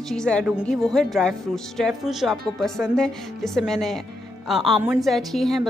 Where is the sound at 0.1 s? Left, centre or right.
Centre.